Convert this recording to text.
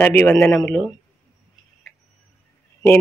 అభివందనములు. నేను.